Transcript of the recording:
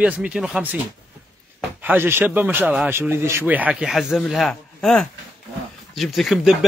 Pièce 250، حاجة شابه ما شاء الله. شو وليدي شويحه كي حزم لها. ها جبت لكم دبه.